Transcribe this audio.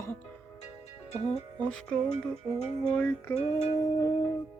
Aa, az kaldı. Oh my God.